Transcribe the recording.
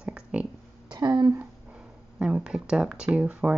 6, 8, 10. Then we picked up 2, 4,